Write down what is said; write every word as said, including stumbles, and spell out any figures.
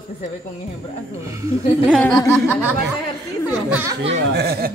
Se ve con ese brazo. Ejercicio.